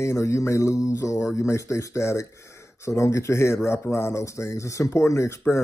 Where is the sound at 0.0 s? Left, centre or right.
Left.